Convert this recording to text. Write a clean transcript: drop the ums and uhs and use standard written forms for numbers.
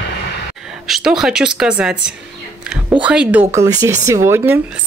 Что хочу сказать. Ухайдокалась я сегодня.